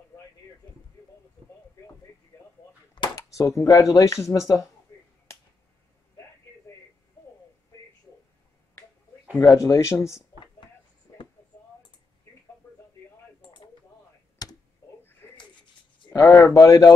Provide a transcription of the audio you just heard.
So congratulations, mister. Congratulations. All right, everybody. That